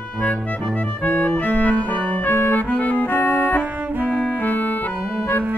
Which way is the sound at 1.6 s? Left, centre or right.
Left.